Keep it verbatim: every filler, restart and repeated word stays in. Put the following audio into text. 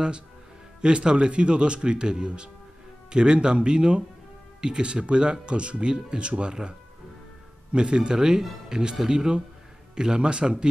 He establecido dos criterios: que vendan vino y que se pueda consumir en su barra. Me centraré en este libro en las más antiguas.